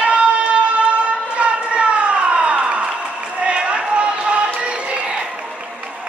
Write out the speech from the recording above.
背番号51。